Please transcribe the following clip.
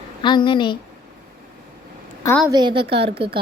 അങ്ങനെ ആ വേദക്കാർക്ക്.